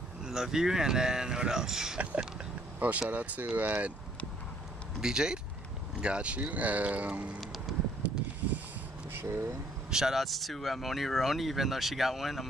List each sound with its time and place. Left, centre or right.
0.2 s speech: centre
2.8 s speech: right
5.0 s speech: centre
7.7 s a sound: centre
9.2 s speech: right
9.8 s speech: centre